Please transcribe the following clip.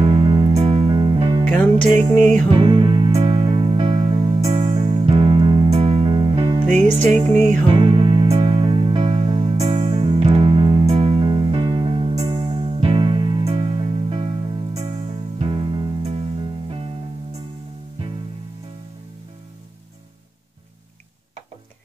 Come take me home. Please take me home.